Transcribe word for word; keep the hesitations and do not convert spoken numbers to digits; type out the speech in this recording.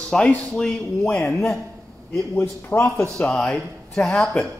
Precisely when it was prophesied to happen.